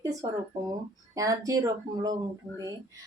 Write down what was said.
స్వరూపము ఎనర్జీ రూపంలో ఉంటుంది.